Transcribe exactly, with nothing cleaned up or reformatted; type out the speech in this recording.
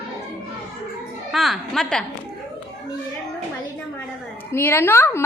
ಹಾಂ, ಮತ್ತೆ? ನೀರನ್ನು ಮಲಿನ ಮಾಡಬಾರದು. ನೀರನ್ನು.